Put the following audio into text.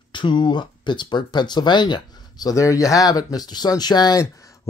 to Pittsburgh, Pennsylvania. So there you have it, Mr. Sunshine.